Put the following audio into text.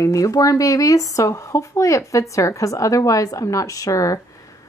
Newborn babies, so hopefully it fits her, because otherwise I'm not sure.